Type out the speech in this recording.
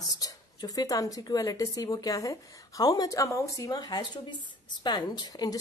जो fifth MCQ है, let us सी वो क्या है। How much amount Seema has to be spend in.